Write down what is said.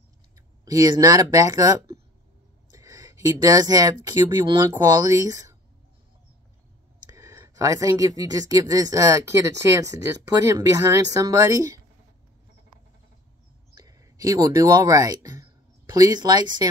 He is not a backup. He does have QB1 qualities. So I think if you just give this kid a chance to just put him behind somebody, he will do all right. Please like, share.